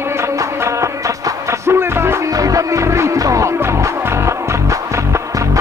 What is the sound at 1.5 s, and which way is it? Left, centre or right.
Music, right.